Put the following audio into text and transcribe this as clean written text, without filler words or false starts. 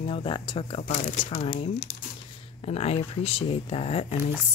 I know that took a lot of time, and I appreciate that. And I